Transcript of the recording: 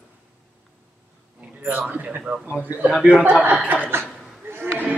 You do that on a kettlebell. Oh, now do it on top of the kettlebell.